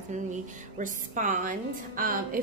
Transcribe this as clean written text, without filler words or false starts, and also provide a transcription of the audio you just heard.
Definitely respond. If